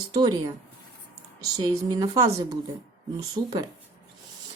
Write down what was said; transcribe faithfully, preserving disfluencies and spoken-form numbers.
Історія. Ще й зміна фази буде. Ну, супер.